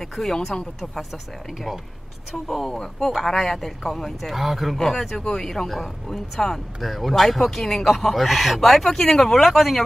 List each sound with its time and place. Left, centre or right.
0.2 s speech: centre
2.7 s speech: centre
3.3 s speech: centre
4.7 s speech: centre